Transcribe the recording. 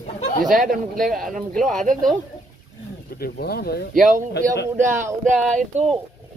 Ini saya 6 kilo ada tuh. Gede banget ya. Yang udah itu.